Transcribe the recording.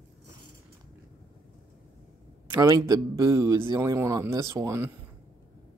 I think the Boo is the only one on this one.